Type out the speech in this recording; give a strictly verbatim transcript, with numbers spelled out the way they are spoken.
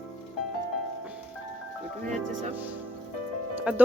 ছোট হয়ে যাচ্ছে সব। আর।